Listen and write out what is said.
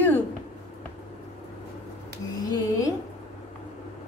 U. G.